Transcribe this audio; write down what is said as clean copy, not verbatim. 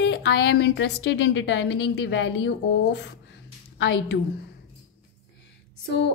I am interested in determining the value of I2. So